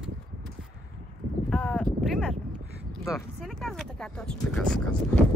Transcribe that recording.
Примерно. Да. Се ли казва така точно? Така се казва.